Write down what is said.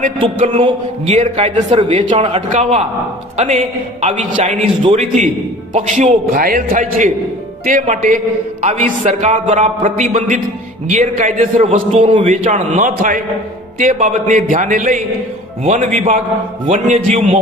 અને તુક્કલનું ગેરકાયદેસર વેચાણ અટકાવવા અને આવી ચાઇનીઝ દોરીથી પક્ષીઓ ઘાયલ થાય છે તે માટે આવી સરકાર દ્વારા પ્રતિબંધિત ગેરકાયદેસર વસ્તુઓનું વેચાણ ન થાય તે બાબતને ધ્યાને લઈ વન વિભાગ વન્યજીવ.